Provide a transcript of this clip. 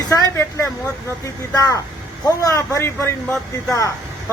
સાહેબ એટલે મત નથી દીધા, ખોવા ભરી ભરીને મત દીધા.